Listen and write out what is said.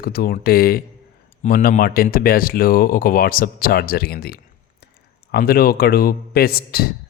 వెతుకుతూ ఉంటే మొన్న మా 10th బ్యాచ్లో ఒక వాట్సాప్ చాట్ జరిగింది. అందులో ఒకడు పెస్ట్.